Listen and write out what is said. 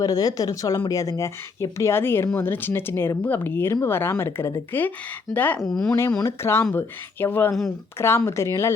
வருது சொல்ல முடியாதுங்க. எப்படியாவது எறும்பு வந்துடும், சின்ன சின்ன எறும்பு. அப்படி எறும்பு வராமல் இருக்கிறதுக்கு இந்த மூணே மூணு கிராம்பு, எவ்வளோ கிராம்பு தெரியும்ல?